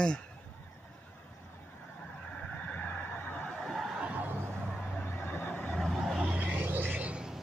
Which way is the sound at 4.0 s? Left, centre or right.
Centre.